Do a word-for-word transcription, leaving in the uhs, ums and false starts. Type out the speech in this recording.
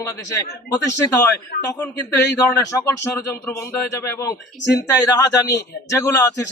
বাংলাদেশে প্রতিষ্ঠিত হয়, তখন কিন্তু এই ধরনের সকল ষড়যন্ত্র বন্ধ হয়ে যাবে এবং ছিনতাই, রাহাজানি যেগুলো আছে।